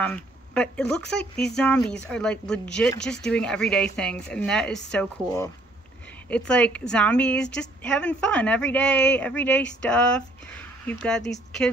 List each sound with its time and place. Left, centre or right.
0.0 s speech: centre